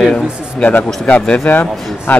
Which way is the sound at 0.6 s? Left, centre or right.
Left.